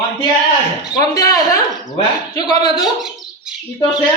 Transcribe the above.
કોમથી આયા છે. કોમ ત્યાં હતા? હોવે. શું કોમ હતું? ઈ તો છે.